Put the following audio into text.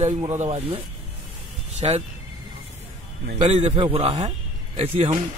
मुरादाबाद में शायद पहली दफे हो रहा है। ऐसी हम।